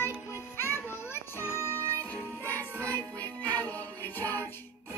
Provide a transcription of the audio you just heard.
Life with Owl in charge. That's life with Owl in charge.